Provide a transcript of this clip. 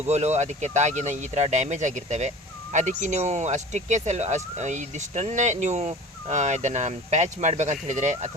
Goal ಅದಕ್ಕೆ ತಾಗಿನ ಈ ಥರ ಡ್ಯಾಮೇಜ್ ಆಗಿರ್ತವೆ. ಅದಕ್ಕೆ ನೀವು ಅಷ್ಟಕ್ಕೆ ಇದಿಷ್ಟನ್ನೇ ನೀವು ಇದನ್ನು ಪ್ಯಾಚ್ ಮಾಡಬೇಕಂತ ಹೇಳಿದರೆ ಅಥವಾ.